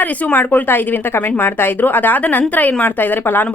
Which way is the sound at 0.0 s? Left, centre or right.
Left.